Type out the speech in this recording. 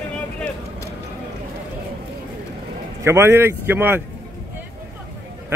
Kemal nereye gitti Kemal?